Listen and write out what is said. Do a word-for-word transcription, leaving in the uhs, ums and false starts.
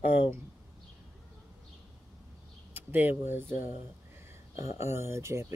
Um, there was a, a, a Japanese.